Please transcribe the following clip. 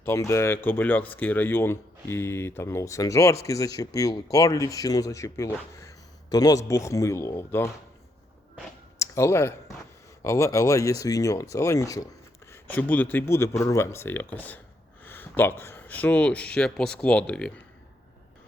Там, де Кобелякський район і там Новосанжарський зачепило, і Карлівщину зачепило, то нас Бог милував. Да? Але є свої нюанси. Але нічого. Що буде, то й буде, прорвемося якось. Так, що ще по складові?